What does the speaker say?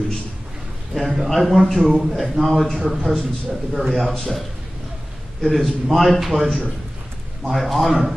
And I want to acknowledge her presence at the very outset. It is my pleasure, my honor,